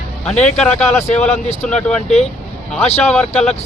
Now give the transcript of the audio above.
అనేక రకాల సేవలు అందిస్తున్నటువంటి ఆశా వర్కర్లకు.